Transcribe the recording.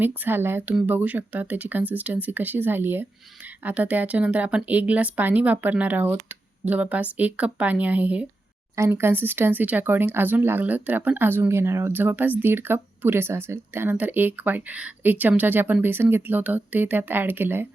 Mix झाला आहे. तुम्ही बघू शकता त्याची कन्सिस्टन्सी कशी झाली आहे. आता त्याच्यानंतर आपण 1 ग्लास पाणी वापरणार आहोत. जवळपास 1 कप पाणी आहे हे. आणि कन्सिस्टन्सीच्या अकॉर्डिंग अजून लागलं तर आपण अजून घेणार आहोत. जवळपास 1.5 कप पुरेसं असेल. त्यानंतर 1 चमचा जे आपण बेसन घेतलं होतं ते त्यात ॲड केलं आहे.